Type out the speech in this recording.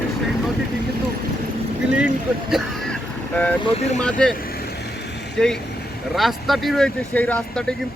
সেই নদীটি কিন্তু ক্লিন, নদীর মাঝে যেই রাস্তাটি রয়েছে সেই রাস্তাটি কিন্তু।